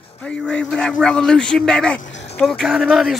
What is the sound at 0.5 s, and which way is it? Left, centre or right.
A man's voice, centre.